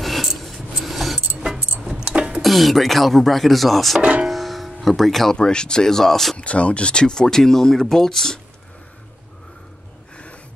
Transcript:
Brake caliper bracket is off. Or brake caliper, I should say, is off. So just two 14 millimeter bolts.